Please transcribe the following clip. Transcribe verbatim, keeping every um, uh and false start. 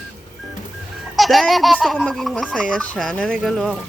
Dahil gusto ko maging masaya siya, naregalo.